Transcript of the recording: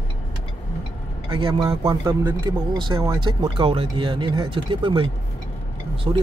Anh em quan tâm đến cái mẫu xe Wildtrack một cầu này thì liên hệ trực tiếp với mình. Số điện.